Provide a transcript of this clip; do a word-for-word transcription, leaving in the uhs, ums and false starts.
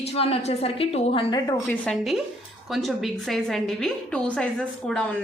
Each one వచ్చేసరికి two hundred rupees అండి. కొంచెం బిగ్ సైజ్ అండి ఇవి. టూ సైజెస్ కూడా ఉన్నాయి.